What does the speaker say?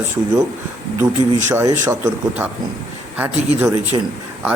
সুযোগ, দুটি বিষয়ে সতর্ক থাকুন। হ্যাঁ, ঠিকই ধরেছেন।